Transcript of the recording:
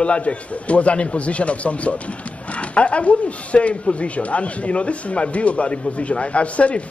A large extent. It was an imposition of some sort. I wouldn't say imposition. And, you know, this is my view about imposition. I've said it.